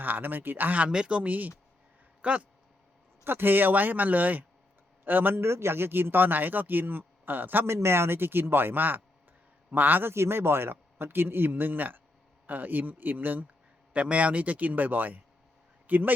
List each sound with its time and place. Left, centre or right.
0.0 s speech: right
0.9 s speech: centre
3.2 s speech: right
5.4 s speech: right
7.7 s speech: right
10.1 s speech: right
13.9 s speech: right